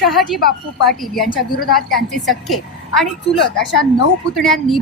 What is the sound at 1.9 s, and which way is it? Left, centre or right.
A woman's voice, centre.